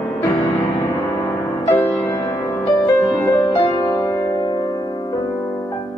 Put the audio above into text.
(no speech)